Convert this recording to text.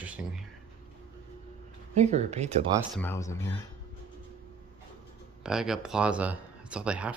Interesting here. I think they were painted last time I was in here. Baga Plaza. That's all they have.